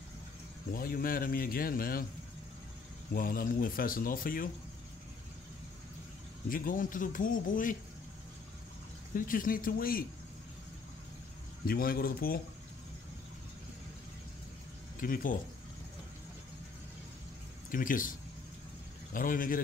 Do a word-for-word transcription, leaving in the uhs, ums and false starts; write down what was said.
Why are you mad at me again, man? Well, I'm not moving fast enough for you? You're going to the pool, boy. You just need to wait. Do you want to go to the pool? Give me a paw. Give me a kiss. I don't even get a